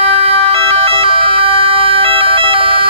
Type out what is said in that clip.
(no speech)